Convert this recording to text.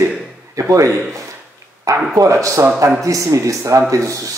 E poi ancora ci sono tantissimi ristoranti di sushi.